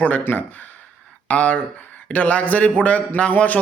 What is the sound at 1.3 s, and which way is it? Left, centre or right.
Speech, left.